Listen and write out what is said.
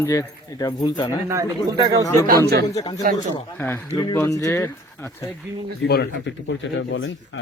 এটা ভুলতা না? রূপগঞ্জের। হ্যাঁ, রূপগঞ্জের। আচ্ছা বলেন, আপনি একটু পরিচয়টা বলেন।